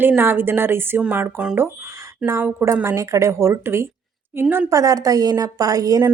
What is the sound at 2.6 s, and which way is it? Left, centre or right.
A woman's voice, right.